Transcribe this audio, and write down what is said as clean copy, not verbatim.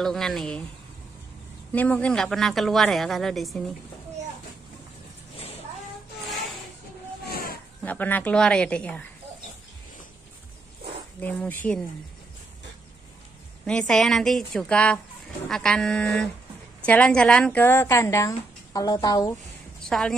Kalungan nih. Ini mungkin nggak pernah keluar ya kalau di sini. Nggak pernah keluar ya, Dek ya. Limusin. Nih saya nanti juga akan jalan-jalan ke kandang kalau tahu. Soalnya.